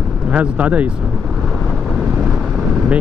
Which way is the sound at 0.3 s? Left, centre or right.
Centre.